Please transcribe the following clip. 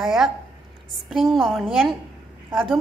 Spring onion അതും.